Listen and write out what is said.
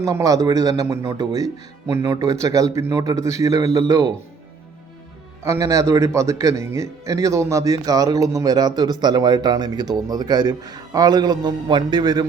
നമ്മൾ അതുവഴി തന്നെ മുന്നോട്ട് പോയി. മുന്നോട്ട് വെച്ച കാൽ പിന്നോട്ടെടുത്ത് ശീലമില്ലല്ലോ. അങ്ങനെ അതുവഴി പതുക്കെ നീങ്ങി. എനിക്ക് തോന്നുന്നു അധികം കാറുകളൊന്നും വരാത്ത ഒരു സ്ഥലമായിട്ടാണ് എനിക്ക് തോന്നുന്നത്. കാര്യം ആളുകളൊന്നും വണ്ടി വരും.